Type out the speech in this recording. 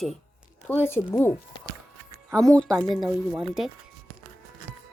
도대체 뭐? 아무것도 안 된다고 이게 말이 돼?